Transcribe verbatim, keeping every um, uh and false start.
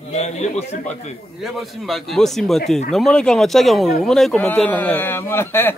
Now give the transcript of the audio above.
Ye bosimba te. Ye bosimba te. Bosimba te. Namonaki yango, atiaki yango, omonaki commentaire na ngai.